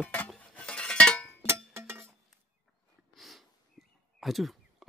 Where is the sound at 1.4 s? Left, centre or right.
Right.